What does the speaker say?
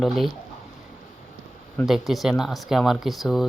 মণ্ডলী দেখতেছেন আজকে আমার কিছু।